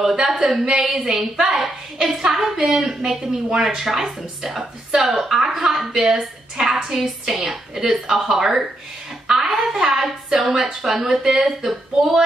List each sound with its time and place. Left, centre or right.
0.0 s a woman's voice: centre
6.1 s a woman's voice: right